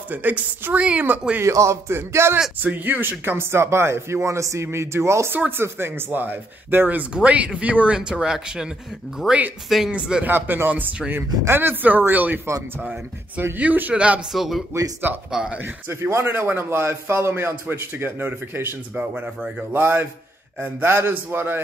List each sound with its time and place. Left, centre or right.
0.1 s speech: right
1.4 s speech: right
2.6 s speech: right
7.2 s speech: centre
9.8 s speech: centre
10.2 s speech: right
13.6 s speech: right
14.3 s speech: centre
15.6 s speech: right
19.7 s speech: right